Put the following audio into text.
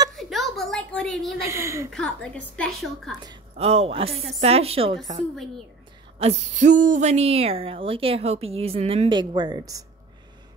No, but like what I mean, like a cup, like a special cup. Oh, a special cup. A souvenir. A souvenir. Look at Hopi using them big words.